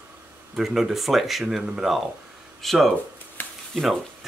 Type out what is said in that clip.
There's no deflection in them at all. So, you know,